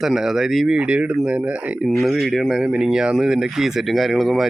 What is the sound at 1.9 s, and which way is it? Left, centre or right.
Speech, centre.